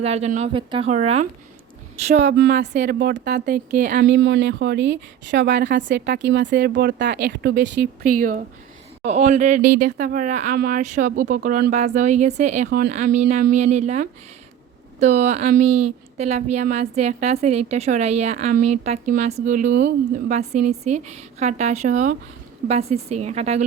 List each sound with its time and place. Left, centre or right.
0.0 s a woman's voice: right
2.5 s a woman's voice: right
9.6 s speech: right
9.8 s a woman's voice: right